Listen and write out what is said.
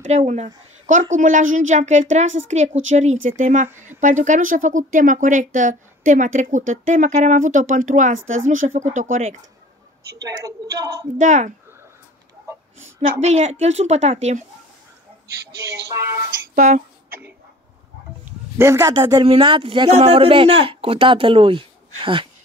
Împreună. Că oricum îl ajungeam, că el trebuia să scrie cu cerințe tema, pentru că nu și-a făcut tema corectă, tema trecută, tema care am avut-o pentru astăzi, nu și-a făcut-o corect. Și tu ai făcut-o? Da. Da, bine, îl sun pe tati. Bine, pa. Pa. Deci gata, a terminat și acum Gata, terminat. vorbe Cu tatălui. Hai.